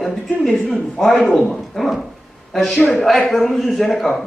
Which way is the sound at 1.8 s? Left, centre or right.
Centre.